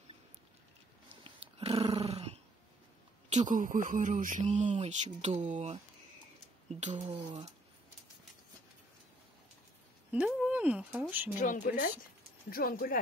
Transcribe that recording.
Ты какой хороший мальчик, да. Да. Да ладно, хороший. Джон, гулять? Джон, гулять.